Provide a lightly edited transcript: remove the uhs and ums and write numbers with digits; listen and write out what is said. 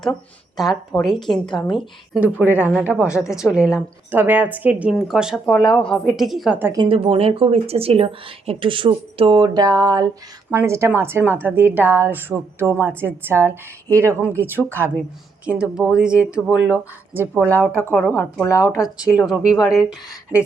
তারপরেই কিন্তু আমি দুপুরে রান্নাটা বসাতে চলে এলাম। তবে আজকে ডিম কষা পোলাও হবে ঠিকই কথা, কিন্তু বোনের খুব ইচ্ছে ছিল একটু শুক্তো ডাল, মানে যেটা মাছের মাথা দিয়ে ডাল, শুক্তো, মাছের ঝাল, এইরকম কিছু খাবে। কিন্তু বৌদি যেহেতু বললো যে পোলাওটা করো, আর পোলাওটা ছিল রবিবারের।